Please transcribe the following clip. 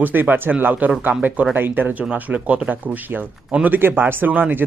বুঝতেই পারছেন লাউতারোর কামব্যাক করাটা ইন্টারের জন্য আসলে কতটা ক্রুশিয়াল। অন্যদিকে বার্সেলোনা নিজেদের